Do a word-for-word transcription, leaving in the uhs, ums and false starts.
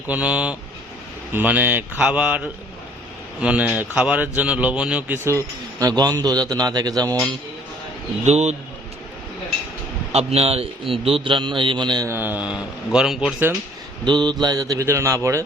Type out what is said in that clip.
কোনো মানে খাবার মানে খাবারের জন্য লোভনীয় কিছু মানে গন্ধ যাতে না থাকে, যেমন দুধ, আপনার দুধ রান্না মানে গরম করছেন, দুধ উতলায় যাতে ভিতরে না পড়ে।